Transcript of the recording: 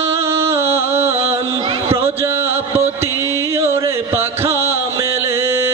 প্রজাপতি ওরে পাখা মেলে।